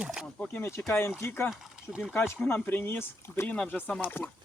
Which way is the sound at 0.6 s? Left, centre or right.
Left.